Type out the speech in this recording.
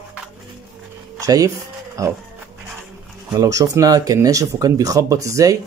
شايف اهو، إحنا لو شفنا كان ناشف وكان بيخبط إزاي.